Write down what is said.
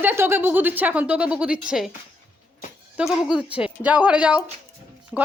তোকে বুকু দিচ্ছে এখন, তোকে বুকু দিচ্ছে, তোকে বুকু দিচ্ছে। যাও ঘরে যাও।